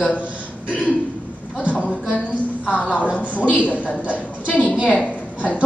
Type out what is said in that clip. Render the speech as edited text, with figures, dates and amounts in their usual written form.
儿童跟老人福利的等等，这里面很多。